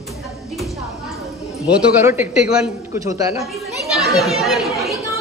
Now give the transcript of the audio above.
वो तो करो, टिक टिक वन कुछ होता है ना।